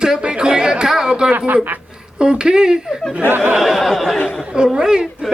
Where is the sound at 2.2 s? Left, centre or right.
Right.